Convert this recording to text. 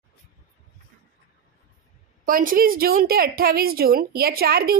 25 जून ते 28 जून या 4 दिवस.